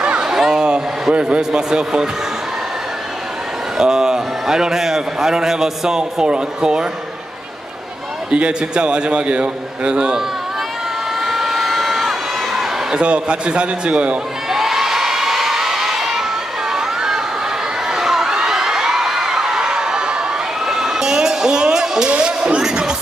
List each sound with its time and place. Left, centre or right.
0.0 s a sound: centre
3.7 s a man's voice: centre
8.3 s a man's voice: centre
11.2 s crowd: centre
12.9 s a man's voice: right
14.5 s crowd: centre
16.7 s a sound: centre
22.1 s music: right